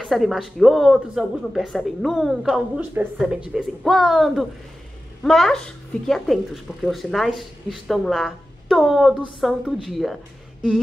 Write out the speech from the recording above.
Percebem mais que outros, alguns não percebem nunca, alguns percebem de vez em quando. Mas fiquem atentos, porque os sinais estão lá todo santo dia. E